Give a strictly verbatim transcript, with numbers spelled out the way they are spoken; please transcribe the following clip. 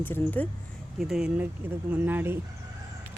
இருந்து இது இன்னும் இதுக்கு முன்னாடி.